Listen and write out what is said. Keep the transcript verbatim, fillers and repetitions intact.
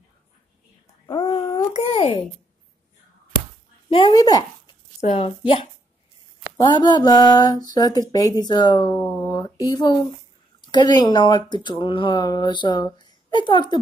Okay. Now we're back. So, yeah. Blah, blah, blah. Circus babies are evil. Because they not controlling her, so they talked.